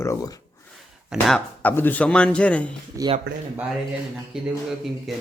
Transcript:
બરોબર. અને આ બધું સામાન છે ને એ આપણે એને બહાર જઈને નાખી દેવું છે, કેમ કે.